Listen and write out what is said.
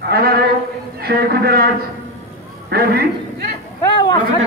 আবারও সেই খুদেরাজ রবি।